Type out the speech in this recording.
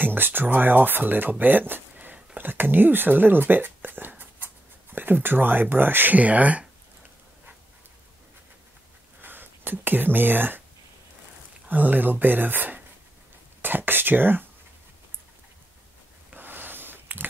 Things dry off a little bit, but I can use a little bit of dry brush here to give me a little bit of texture.